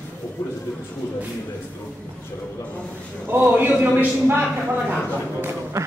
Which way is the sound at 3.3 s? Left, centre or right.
Right.